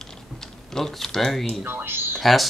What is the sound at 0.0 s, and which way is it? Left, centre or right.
Typing, centre.